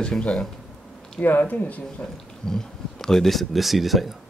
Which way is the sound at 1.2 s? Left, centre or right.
Left.